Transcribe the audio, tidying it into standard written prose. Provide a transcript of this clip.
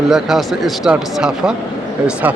লেখা আছে স্টার্ট সাফা। এই।